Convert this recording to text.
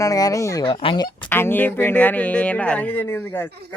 కానీ అంగి చింపిండు కానీ ఏం రాలే.